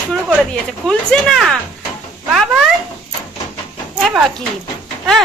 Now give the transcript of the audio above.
শুরু করে দিয়েছে, খুলছে না বাবাই। হ্যাঁ বাকি। হ্যাঁ।